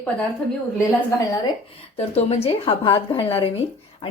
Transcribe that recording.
पदार्थ मी उरलेलाच घालणार आहे, तर तो म्हणजे हा भात घालणार आहे मी. आणि